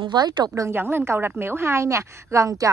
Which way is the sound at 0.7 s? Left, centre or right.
Right.